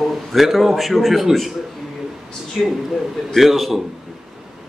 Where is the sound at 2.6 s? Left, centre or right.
Left.